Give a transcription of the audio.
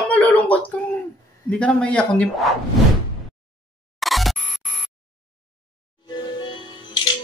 Malulungkot kung hindi ka na maiyak, kundi.